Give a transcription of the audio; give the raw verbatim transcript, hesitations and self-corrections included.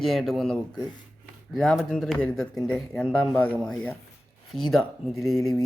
ചെയ്യാനായിട്ട് പോകുന്ന ബുക്ക് രാമചന്ദ്ര ചരിതത്തിന്റെ രണ്ടാം ഭാഗമായ സീത മിഥിലയിലെ.